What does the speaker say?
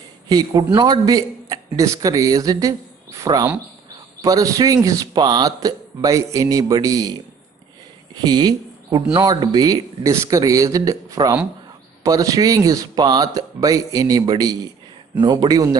He could not be discouraged from pursuing his path by anybody. He could not be discouraged from pursuing his path by anybody. Nobody ఉంది.